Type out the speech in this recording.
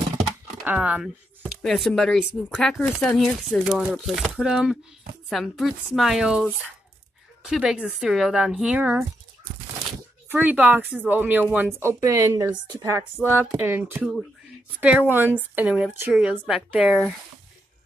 We have some buttery smooth crackers down here because there's no other place to put them. Some Fruit Smiles. 2 bags of cereal down here. 3 boxes of oatmeal, one's open. There's 2 packs left and 2 spare ones. And then we have Cheerios back there.